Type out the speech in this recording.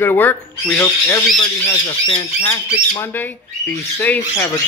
Go to work. We hope everybody has a fantastic Monday. Be safe. Have a